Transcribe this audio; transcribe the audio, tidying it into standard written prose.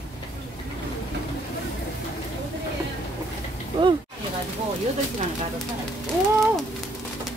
해가지고 8시간 가도 살아요. 우와.